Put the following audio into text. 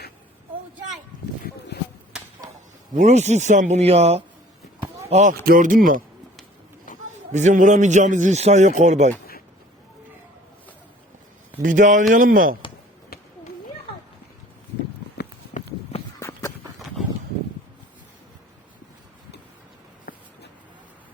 Olcay. Vurursun sen bunu ya. Ah gördün mü? Bizim vuramayacağımız insan yok Orbay. Bir daha oynayalım mı? Oynuyor.